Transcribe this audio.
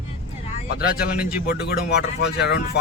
Bhadrachalam నుంచి Boddugudem water falls around.